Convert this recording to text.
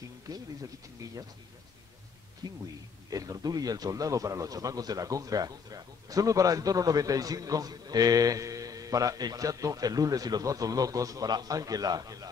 ¿Qué dice aquí, chinguiñas? Kingui, el tortuga y el soldado para los chamacos de la conga. Saludos para el tono 95, para el Chato, el Lules y los vatos locos, para Ángela.